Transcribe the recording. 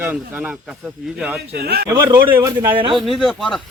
ఉంది కానీ కాసేపు ఈజీ ఆఫ్ చేయను. ఎవరు రోడ్డు ఎవరిది? నాదేనా? నీదే పోరా.